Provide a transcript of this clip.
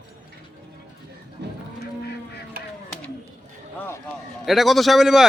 এটা কত সাহেব আলী ভাই?